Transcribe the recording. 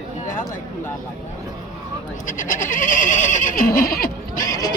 দেখা যায় খোলা লাগে।